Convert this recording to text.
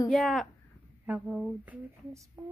Yeah. Hello, darkness.